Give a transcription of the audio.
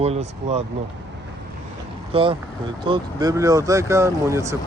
Доволі складно. Та, і тут бібліотека муніципальна.